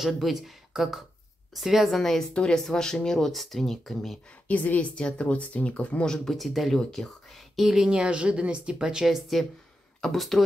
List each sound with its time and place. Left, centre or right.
0.0 s speech: centre
2.0 s speech: centre
4.5 s speech: left
6.1 s speech: centre